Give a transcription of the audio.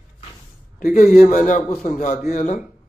ठीक है, ये मैंने आपको समझा दिया है ना।